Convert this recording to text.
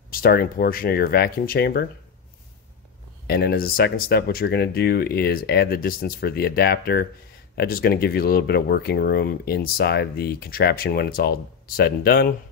starting portion of your vacuum chamber. And then as a second step, what you're going to do is add the distance for the adapter. That's just going to give you a little bit of working room inside the contraption when it's all said and done.